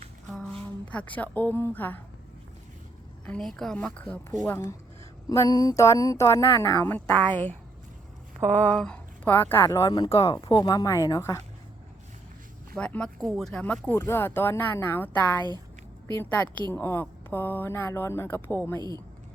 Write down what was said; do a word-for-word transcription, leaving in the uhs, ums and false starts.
ผักชะอมค่ะ อันนี้ก็มะเขือพวง มันตอนตอนหน้าหนาวมันตาย พอพออากาศร้อนมันก็โผล่มาใหม่เนาะค่ะไว้มะกรูดค่ะ มะกรูดก็ตอนหน้าหนาวตาย ปีมตัดกิ่งออก พอหน้าร้อนมันก็โผล่มาอีก